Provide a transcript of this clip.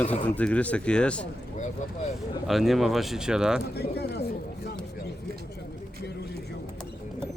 To ten tygrysek jest, ale nie ma właściciela.